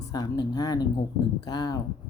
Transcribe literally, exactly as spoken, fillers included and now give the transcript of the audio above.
สามหนึ่งห้าหนึ่งหกหนึ่งเก้า